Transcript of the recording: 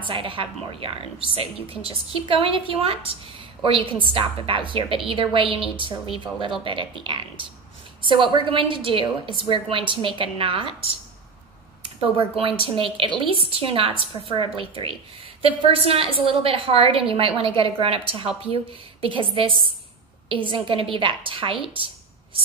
To have more yarn. So you can just keep going if you want, or you can stop about here, but either way you need to leave a little bit at the end. So what we're going to do is we're going to make a knot, but we're going to make at least two knots, preferably three. The first knot is a little bit hard and you might want to get a grown-up to help you because this isn't going to be that tight.